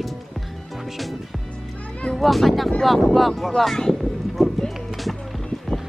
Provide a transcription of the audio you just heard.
You walk, anak. Walk, walk, walk.